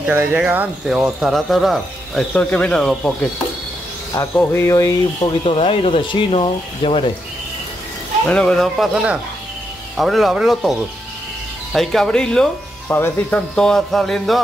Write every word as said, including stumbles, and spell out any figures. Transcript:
Que le llega antes o estará atorado. Esto hay que mirarlo porque ha cogido ahí un poquito de aire, de chino, ya veré. Bueno, pero no pasa nada. Ábrelo, ábrelo todo. Hay que abrirlo para ver si están todas saliendo.